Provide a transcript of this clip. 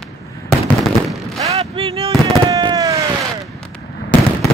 Happy New Year!